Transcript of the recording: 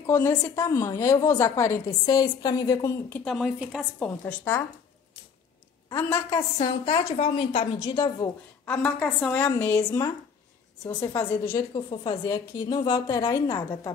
Ficou nesse tamanho. Aí eu vou usar 46 pra mim ver como que tamanho fica as pontas, tá? A marcação, Tati, vai aumentar a medida? Vou. A marcação é a mesma. Se você fazer do jeito que eu for fazer aqui, não vai alterar em nada, tá?